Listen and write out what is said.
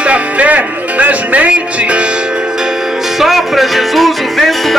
Da fé nas mentes. Sopra, Jesus, o vento da